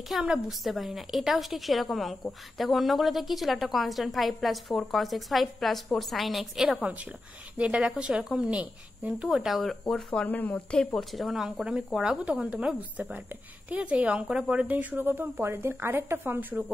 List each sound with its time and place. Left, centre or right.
0.1 s a woman's voice: centre
6.8 s speech: centre
9.3 s a woman's voice: centre
10.2 s speech: left
11.0 s a woman's voice: centre; by 16.6 s right